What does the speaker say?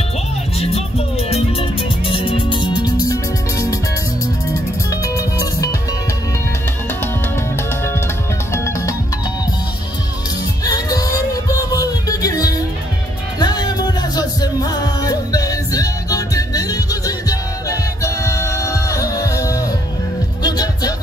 Chikombo. Naye munazosema. Ndaiziva kuti ndiri kuzijaleka. Kutadza.